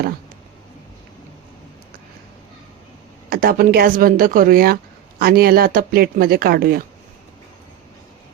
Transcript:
आता आपण गॅस बंद करूया आणि याला आता प्लेटमध्ये काढूया.